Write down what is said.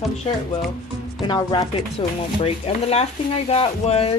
I'm sure it will. And I'll wrap it so it won't break. And the last thing I got was